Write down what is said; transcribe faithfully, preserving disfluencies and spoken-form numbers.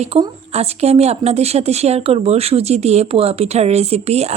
আলাইকুম। আজকে আমি আপনাদের সাথে শেয়ার করব সুজি দিয়ে পোয়া পিঠার রেসিপি।